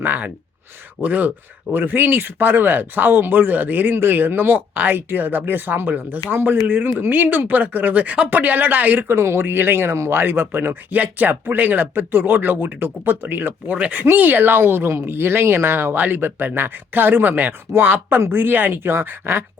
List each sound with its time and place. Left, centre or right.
0.0 s speech: right